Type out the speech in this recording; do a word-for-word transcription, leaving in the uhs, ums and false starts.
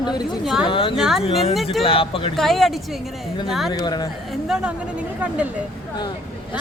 ഞാൻ ഞാൻ നിന്നിട്ട് കൈ അടിച്ചു ഇങ്ങനെ. ഞാൻ എന്താണ് അങ്ങനെ, നിങ്ങൾ കണ്ടല്ലേ?